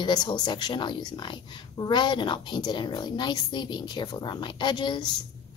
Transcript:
This whole section, I'll use my red and I'll paint it in really nicely, being careful around my edges.